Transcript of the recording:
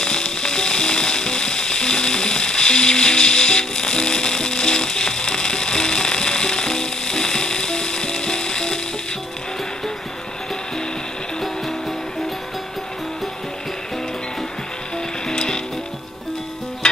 (no speech)